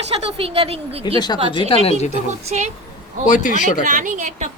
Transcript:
সাথেও ফিঙ্গারিং এটার সাথে যেটা নেন, যেটা হচ্ছে 3500 টাকা। রানিং একটা।